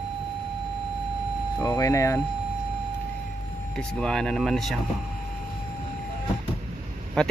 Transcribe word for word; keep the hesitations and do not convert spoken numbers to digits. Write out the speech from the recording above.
So okay na yan. At least gumana naman na siya.